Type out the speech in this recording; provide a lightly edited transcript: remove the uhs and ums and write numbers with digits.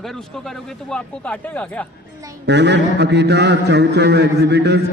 अगर उसको करोगे तो वो आपको काटेगा क्या? All of Akita Chow Chow exhibitors.